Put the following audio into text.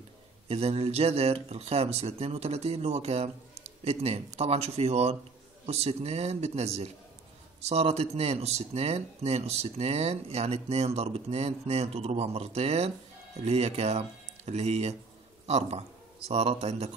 إذا الجذر الخامس ل 32 اللي هو كام؟ 2. طبعا شو في هون؟ أس 2 بتنزل، صارت 2 أس 2، 2 أس 2 يعني 2 ضرب 2، 2 تضربها مرتين اللي هي كام؟ اللي هي 4. صارت عندك.